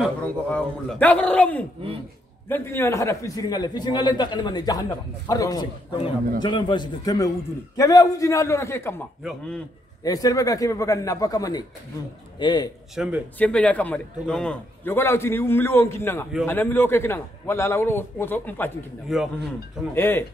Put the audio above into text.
Dafara romu. Lanti ɲana hada fisiri ngalle, fisiri ngalle nta xani mane jahannaba. Hardo kise. Jagan fasi ke keme wujuni. Keme wujuni allo na ke kamma. Yo. Serbe ga kebe bagan na baka mane. Sembe. Sembe ya kamma de. Yogo lawtini million kinnanga. Yo. Ana million ke kinnanga. Wala ala woro woto mpatin kinnanga. Yo.